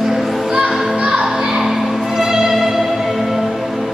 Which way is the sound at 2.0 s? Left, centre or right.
Centre.